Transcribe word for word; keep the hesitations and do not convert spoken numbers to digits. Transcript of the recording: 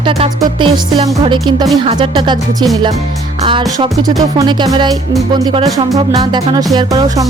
একটা কাজ করতে এসেছিলাম ঘরে, কিন্তু আমি হাজারটা কাজ গুছিয়ে নিলাম। আর সব কিছু তো ফোনে ক্যামেরায় বন্দি করা সম্ভব না, দেখানো শেয়ার করাও সম্ভব।